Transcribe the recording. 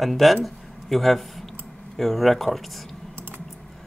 And then you have your records.